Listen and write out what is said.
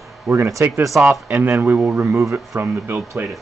We're going to take this off and then we will remove it from the build plate.